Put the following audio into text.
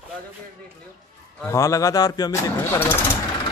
हाँ लगा था RPM भी देखेंगे पर।